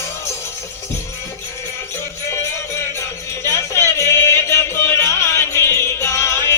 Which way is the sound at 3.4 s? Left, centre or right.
Left.